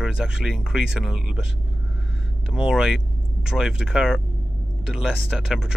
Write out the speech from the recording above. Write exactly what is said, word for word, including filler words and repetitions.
Is actually increasing a little bit. The more I drive the car, the less that temperature.